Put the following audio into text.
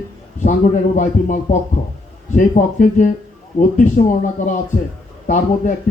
সাংগঠনিক বায়তুল মাল পক্ষ, সেই পক্ষের যে উদ্দেশ্য বর্ণনা করা আছে তার মধ্যে একটি।